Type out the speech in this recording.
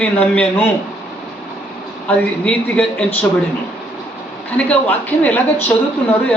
నమ్మెను, అది నీతిగా ఎంచబడెను. కనుక వాక్యం ఎలాగ చదువుతున్నారు?